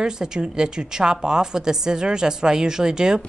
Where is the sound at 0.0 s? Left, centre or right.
Centre.